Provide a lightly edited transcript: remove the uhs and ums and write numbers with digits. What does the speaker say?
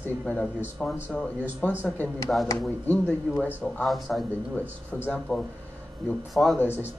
Statement of your sponsor. Your sponsor can be, by the way, in the US or outside the US. For example, your father is a